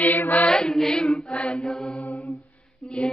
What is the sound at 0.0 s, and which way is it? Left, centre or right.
Mantra, left.